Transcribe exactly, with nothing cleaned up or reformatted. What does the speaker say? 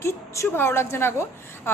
কিচ্ছু ভালো লাগছে না গো।